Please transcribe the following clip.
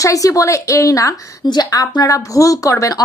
বসাইছি বলে এই না যে আপনারা ভুল করবেন।